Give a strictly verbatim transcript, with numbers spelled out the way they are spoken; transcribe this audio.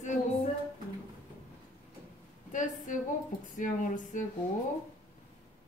쓰고 뜻 쓰고 복수형으로 쓰고.